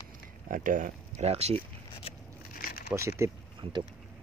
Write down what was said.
Ada reaksi positif untuk.